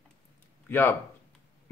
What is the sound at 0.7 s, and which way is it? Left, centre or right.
Speech, left.